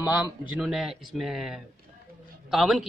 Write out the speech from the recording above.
तमाम जिन्होंने इसमें तआवुन।